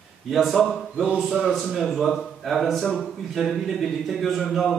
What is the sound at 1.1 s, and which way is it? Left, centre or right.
A man's voice, centre.